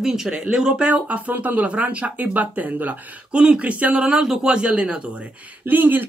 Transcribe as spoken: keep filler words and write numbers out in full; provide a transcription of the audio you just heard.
Vincere l'Europeo affrontando la Francia e battendola, con un Cristiano Ronaldo quasi allenatore. L'Inghilterra